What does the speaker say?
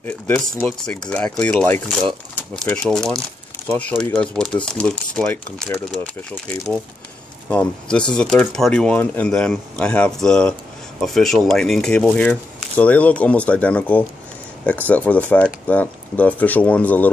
This looks exactly like the official one. So I'll show you guys what this looks like compared to the official cable. This is a third-party one, and then I have the official lightning cable here. So they look almost identical, except for the fact that the official one's a little